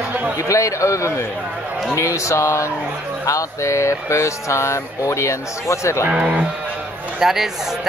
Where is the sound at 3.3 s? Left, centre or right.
Left.